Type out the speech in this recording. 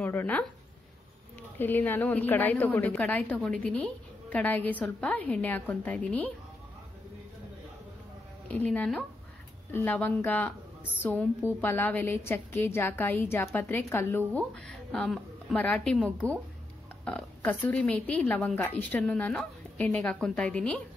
ನೋಡೋಣ. ಇಲ್ಲಿ ನಾನು ಒಂದು ಕಡಾಯಿ ತೊಗೊಂಡಿದ್ದೀನಿ. ಕಡಾಯಿಗೆ ಸ್ವಲ್ಪ ಎಣ್ಣೆ ಹಾಕೊತಾ ಇದ್ದೀನಿ. ಇಲ್ಲಿ ನಾನು ಲವಂಗ, ಸೋಂಪು, ಪಲಾವ್ ಎಲೆ, ಚಕ್ಕೆ, ಜಾಕಾಯಿ, ಜಾಪತ್ರೆ, ಕಲ್ಲುವು, ಮರಾಠಿ ಮೊಗ್ಗು, ಕಸೂರಿ ಮೇಥಿ, ಲವಂಗ ಇಷ್ಟನ್ನು ನಾನು ಎಣ್ಣೆಗೆ ಹಾಕ್ಕೊತಾ ಇದ್ದೀನಿ.